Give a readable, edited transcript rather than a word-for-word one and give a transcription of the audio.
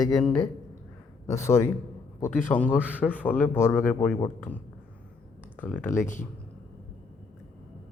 সেকেন্ডে, সরি, প্রতি সংঘর্ষের ফলে ভরবেগের পরিবর্তন। তাহলে এটা লিখি।